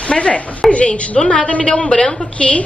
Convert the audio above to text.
Mas é. Ai, gente, do nada me deu um branco aqui.